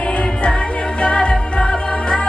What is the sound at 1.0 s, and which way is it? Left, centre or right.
Music, left.